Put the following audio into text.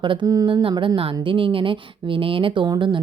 അപ്പുറത്ത് നിന്ന് നമ്മുടെ നന്ദിനി ഇങ്ങനെ വിനയനെ തോണ്ടുന്നുണ്ട്.